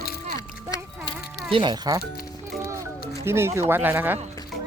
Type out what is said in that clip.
ไหว้พระค่ะ ที่ไหนคะ ที่นี่คือวัดอะไรนะคะ